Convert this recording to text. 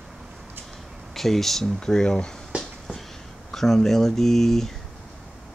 Case and grill. Chromed LED.